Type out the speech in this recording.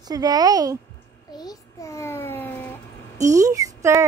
Today? Easter. Easter.